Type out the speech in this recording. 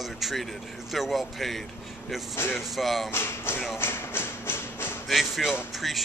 They're treated, if they're well paid, if you know, they feel appreciated.